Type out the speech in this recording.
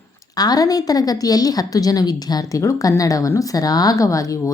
ಆರನೇ ತರಗತಿಯಲ್ಲಿ 10 ಜನ ವಿದ್ಯಾರ್ಥಿಗಳು ಕನ್ನಡವನ್ನು ಸರಾಗವಾಗಿ.